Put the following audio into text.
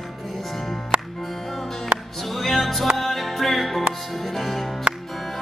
Plaisir. Souviens-toi des plus beaux souvenirs.